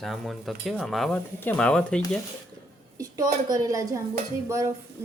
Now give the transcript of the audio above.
જામુન તો કેવા આવા થઈ, કેમ આવા થઈ ગયા? સ્ટોર કરેલા જાંબુ છે, બરફ.